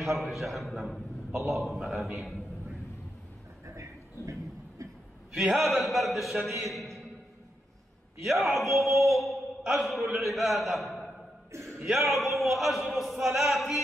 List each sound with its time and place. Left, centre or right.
0.2 s a man's voice: centre
3.6 s a sound: right
5.5 s a man's voice: centre
8.2 s a man's voice: centre
8.7 s mantra: centre
9.8 s a man's voice: centre